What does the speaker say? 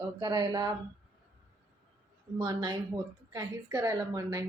करायला मन नाही होत, काहीच करायला मन नाही.